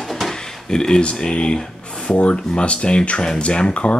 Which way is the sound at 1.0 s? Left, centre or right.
Left.